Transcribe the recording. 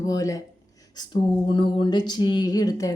ഇതുപോലെ സ്പൂണ് കൊണ്ട് ചീകി എടുത്തേക്കണം.